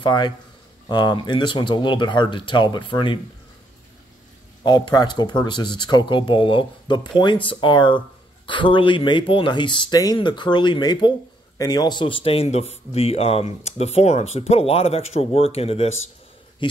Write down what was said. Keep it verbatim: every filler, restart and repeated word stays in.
Um, and this one's a little bit hard to tell, but for any all practical purposes, it's Cocobolo. The points are curly maple. Now, he stained the curly maple, and he also stained the, the, um, the forearm. So he put a lot of extra work into this. He